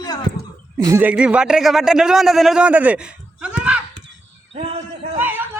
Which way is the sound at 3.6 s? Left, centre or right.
Centre.